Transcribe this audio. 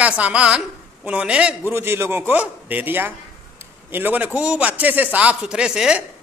का सामान उन्होंने गुरुजी लोगों को दे दिया। इन लोगों ने खूब अच्छे से साफ सुथरे से।